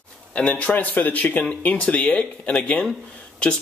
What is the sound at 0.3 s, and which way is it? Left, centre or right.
A man's voice, centre.